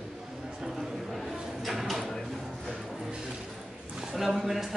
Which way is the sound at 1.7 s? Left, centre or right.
Centre.